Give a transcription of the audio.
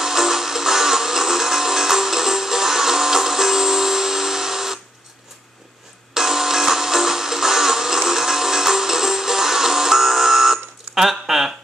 Uh-uh.